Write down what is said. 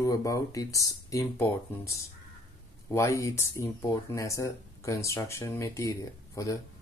About its importance, why it's important as a construction material for the